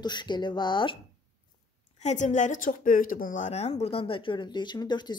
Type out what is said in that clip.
Duş geli var. Həcmləri çox böyükdür bunların. Buradan da görüldüyü kimi 400.